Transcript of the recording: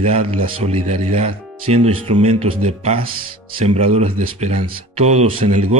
La solidaridad, siendo instrumentos de paz, sembradores de esperanza. Todos en el